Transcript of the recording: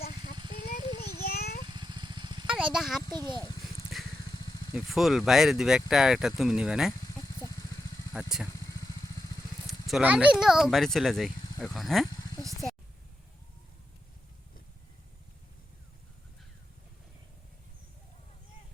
হাপিলের লিগে আর এটা হাপিলের। ফুল বাইরে দিবে একটা, আর একটা তুমি নিবে না? আচ্ছা। আচ্ছা, চলো আমরা বাড়ি চলে যাই এখন। হ্যাঁ। আচ্ছা।